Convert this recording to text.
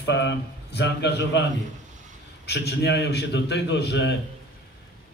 Zaangażowanie przyczyniają się do tego, że